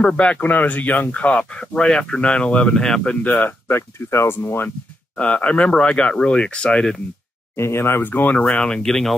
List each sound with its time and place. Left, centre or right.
0.0 s speech: left
1.3 s speech: centre
3.6 s speech: left
5.1 s speech: left
7.5 s speech: left
8.0 s speech: left
8.4 s speech: left